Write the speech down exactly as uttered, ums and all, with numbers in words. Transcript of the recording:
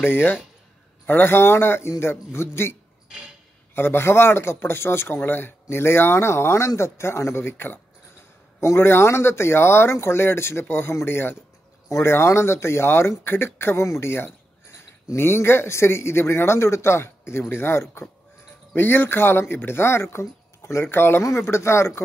அழகான இந்த புத்தி அதை பகவானிடத்துல ஒப்படைச்சோம்னு வச்சுக்கோங்களேன், நிலையான ஆனந்தத்தை அனுபவிக்கலாம். உங்களுடைய ஆனந்தத்தை யாரும் கொள்ளையடிச்சுட்டு போக முடியாது. உங்களுடைய ஆனந்தத்தை யாரும் கெடுக்கவும் முடியாது. நீங்க சரி, இது இப்படி நடந்து கொடுத்தா இது இப்படிதான் இருக்கும், வெயில் காலம் இப்படிதான் இருக்கும், குளிர்காலமும் இப்படித்தான் இருக்கும்.